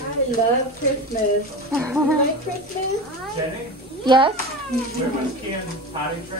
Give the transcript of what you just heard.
I love Christmas. You like Christmas? Jenny? Yes? Where was Kian potty trained?